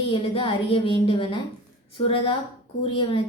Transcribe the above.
எழுத அறிய வேண்டுவன. சுரதா கூறியவன.